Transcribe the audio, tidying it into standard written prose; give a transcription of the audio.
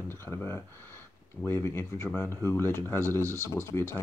Kind of a waving infantryman who legend has it is supposed to be a tank.